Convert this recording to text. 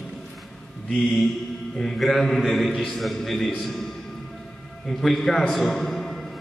Di un grande regista svedese. In quel caso.